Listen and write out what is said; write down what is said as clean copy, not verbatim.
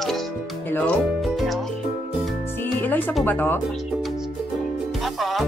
Hello? Si Eliza po ba to? Apo.